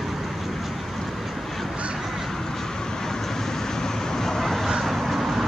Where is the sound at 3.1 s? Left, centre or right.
Centre.